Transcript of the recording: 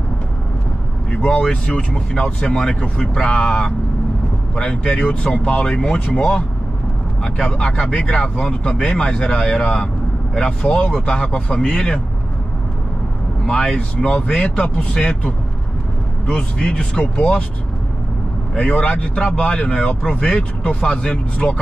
Igual esse último final de semana que eu fui para o interior de São Paulo, em Monte Mor. Acabei gravando também, mas era folga, eu tava com a família. Mas 90% dos vídeos que eu posto é em horário de trabalho, né? Eu aproveito que estou fazendo deslocamento.